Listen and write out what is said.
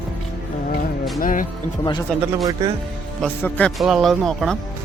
ഇവിടുന്ന് ഇൻഫർമേഷൻ സെൻറ്ററിൽ പോയിട്ട് ബസ്സൊക്കെ എപ്പോഴാണുള്ളത് നോക്കണം.